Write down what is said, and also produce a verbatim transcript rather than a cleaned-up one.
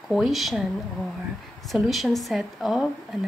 Equation or solution set of an